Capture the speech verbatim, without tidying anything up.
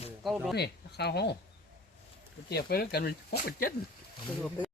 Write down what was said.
เก้าดอก นี่ข้าวเขา เจียบไปแล้วกันเป็นหกเป็นเจ็ด